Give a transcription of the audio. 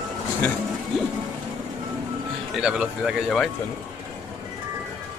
Y la velocidad que lleva esto, ¿no?